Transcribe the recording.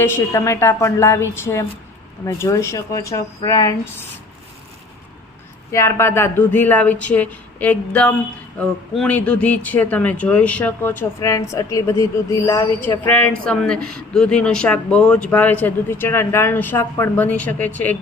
દેશી ટમેટાં પણ લાવી છે, તમે જોઈ શકો છો ફ્રેન્ડ્સ. ત્યારબાદ આ દૂધી લાવી છે, એકદમ કૂણી દૂધી છે, તમે જોઈ શકો છો ફ્રેન્ડ્સ. આટલી બધી દૂધી લાવી છે ફ્રેન્ડ્સ. અમને દૂધીનું શાક બહુ જ ભાવે છે. દૂધી ચણાની દાળનું શાક પણ બની શકે છે.